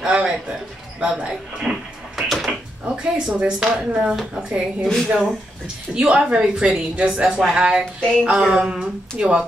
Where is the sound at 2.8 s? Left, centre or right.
Centre.